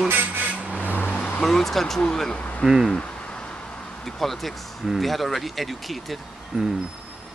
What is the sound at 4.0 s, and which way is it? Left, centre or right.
Speech, centre.